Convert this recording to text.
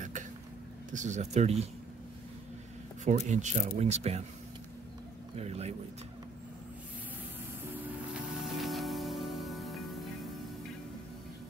This is a 34-inch wingspan, very lightweight.